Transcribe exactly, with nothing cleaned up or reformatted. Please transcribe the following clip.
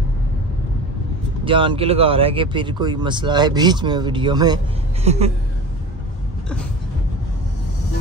जान के लगा रहा है कि फिर कोई मसला है बीच में वीडियो में।